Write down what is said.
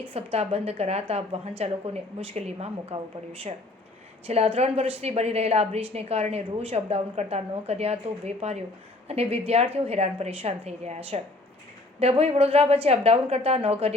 સપ્તાહ બંધ કરાતા વાહન ચાલકોને મુશ્કેલીમાં મુકાવવું પડ્યું છે. છેલ્લા 3 વર્ષથી બની રહેલા આ બ્રિજને કારણે રોજ અપડાઉન કરતા નોકરિયાતો, વેપારીઓ અને વિદ્યાર્થીઓ હેરાન પરેશાન થઈ રહ્યા છે. ડભોઈ વડોદરા વચ્ચે અપડાઉન કરતા નોકરિયાત.